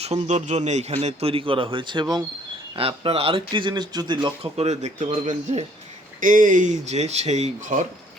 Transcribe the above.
সৌন্দর্য নিয়ে এখানে তৈরি করা হয়েছে। এবং আপনার আরেকটি জিনিস যদি লক্ষ্য করে দেখতে পারবেন যে এই যে সেই ঘর।